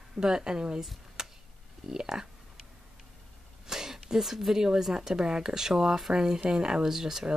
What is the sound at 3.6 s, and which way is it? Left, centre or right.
Speech, centre.